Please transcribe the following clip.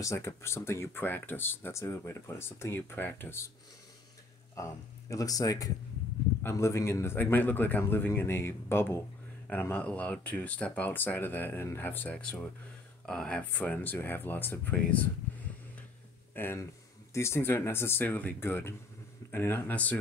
Like something you practice. That's a good way to put it. Something you practice. It looks like I'm living in this. It might look like I'm living in a bubble, and I'm not allowed to step outside of that and have sex or have friends or have lots of praise. And these things aren't necessarily good, and they're not necessarily.